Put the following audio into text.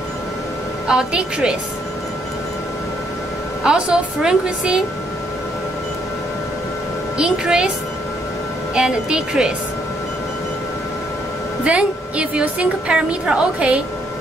or decrease. Also frequency increase and decrease. Then if you think parameter okay,